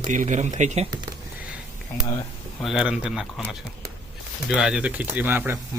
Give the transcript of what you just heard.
તેલ ગરમ થાય છે, હવે વઘાર અંદર નાખવાનો છે. જો આજે તો ખીચડીમાં આપણે.